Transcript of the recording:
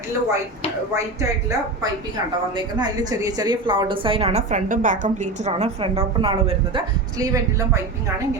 White ആയിട്ടുള്ള piping ആട്ടോ വന്നേക്കുന്നത്. അതിൽ ചെറിയ ചെറിയ ഫ്ലവർ ഡിസൈൻ ആണ്. ഫ്രണ്ടും ബാക്കും പ്ലീറ്റഡ് ആണ്. ഫ്രണ്ട് ഓപ്പൺ ആണ് വരുന്നത്. സ്ലീവ് എൻഡിലും പൈപ്പിംഗ് ആണ്.